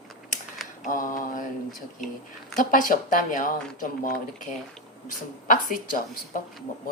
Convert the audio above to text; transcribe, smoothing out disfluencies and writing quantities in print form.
저기 텃밭이 없다면 좀 뭐 이렇게 무슨 박스 있죠. 무슨 박스.